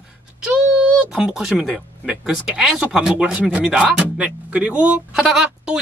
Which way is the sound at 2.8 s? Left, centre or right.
Right.